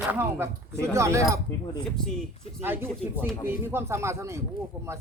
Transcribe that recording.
เฮาแบบสุดยอดเลยครับ ฝีมือดี 14 14 อายุ 14 ปีมีความสามารถเท่านี้โอ้ผมว่า